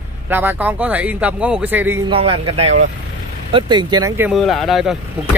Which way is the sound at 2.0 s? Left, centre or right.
Right.